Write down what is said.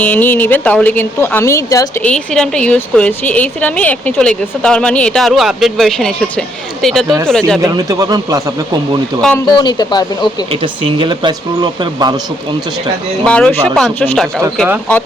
নিয়ে নেবেন, তাহলে কিন্তু আমি জাস্ট এই সিরামটা ইউজ করেছি, এই সিরামই একনি চলে গেছে, তার মানে এটা আরও আপডেট ভার্সন এসেছে, তো এটা তো চলে যাবে। সিঙ্গেল নিতে পারবেন, প্লাস আপনি কম্বো নিতে পারবেন। কম্বো নিতে পারবেন, ওকে। এটা সিঙ্গেলের প্রাইস পড়লো আপনার 1250 টাকা। 1250 টাকা, ওকে।